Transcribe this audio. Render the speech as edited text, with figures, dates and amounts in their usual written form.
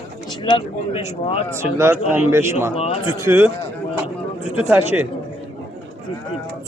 Çillər 15 manat. Çillər 15 manat. Cütü? Cütü təki.